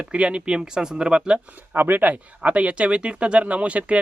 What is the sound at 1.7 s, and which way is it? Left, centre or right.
Speech, right.